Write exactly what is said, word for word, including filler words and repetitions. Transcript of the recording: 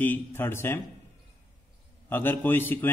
Third sem. अगर कोई sequence.